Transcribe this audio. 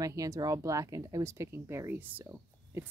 My hands are all blackened. I was picking berries, so it's